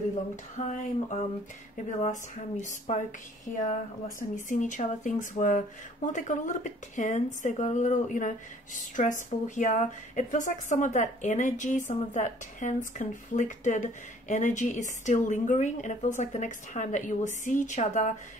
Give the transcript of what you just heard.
Long time. Maybe the last time you spoke here, last time you seen each other, things were, well, they got a little bit tense, they got a little, you know, stressful here. It feels like some of that energy, some of that tense, conflicted energy is still lingering, and it feels like the next time that you will see each other,